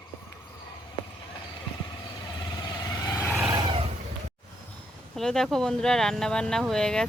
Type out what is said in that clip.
Hello দেখো বন্ধুরা, রান্না বান্না হয়ে গেছে।